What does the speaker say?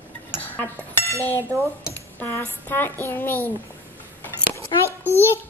Cut Play-Doh, pasta, and main. I eat.